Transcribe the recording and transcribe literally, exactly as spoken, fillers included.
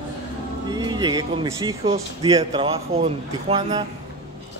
Y llegué con mis hijos, día de trabajo en Tijuana.